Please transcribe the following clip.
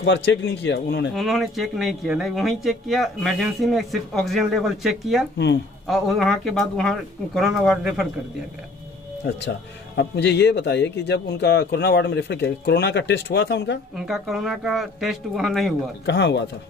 बार check नहीं किया उन्होंने? उन्होंने चेक नहीं किया, नहीं वहीं चेक किया इमरजेंसी में, सिर्फ oxygen level check किया और वहाँ के बाद वहाँ corona ward refer कर दिया गया। अच्छा, आप मुझे ये बताइए कि जब उनका कोरोना वार्ड में रेफर किया, कोरोना का टेस्ट हुआ था उनका? उनका कोरोना का टेस्ट वहाँ नहीं हुआ। कहाँ हुआ था?